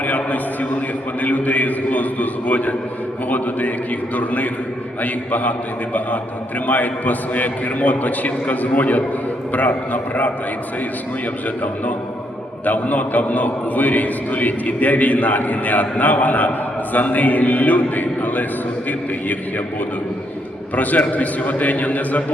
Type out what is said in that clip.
Порядності у них, вони людей з глузду зводять, в угоду деяких дурних, а їх багато і небагато, тримають по своє кермо, то чітко зводять брат на брата, і це існує вже давно. Давно, давно у вирій століть іде війна, і не одна вона, за неї люди, але судити їх я буду. Про жертви сьогодення не забуду.